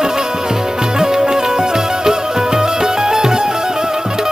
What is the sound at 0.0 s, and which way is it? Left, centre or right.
Music, right.